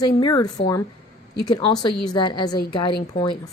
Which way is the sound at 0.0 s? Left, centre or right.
Centre.